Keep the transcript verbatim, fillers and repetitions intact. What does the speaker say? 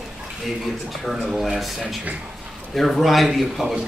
maybe at the turn of the last century. There are a variety of public